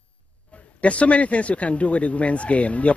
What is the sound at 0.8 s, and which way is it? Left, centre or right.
Speech, left.